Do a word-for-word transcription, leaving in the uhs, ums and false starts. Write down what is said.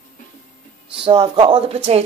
So I've got all the potatoes.